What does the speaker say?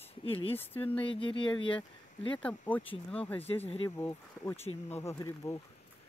И лиственные деревья. Летом очень много здесь грибов. Очень много грибов.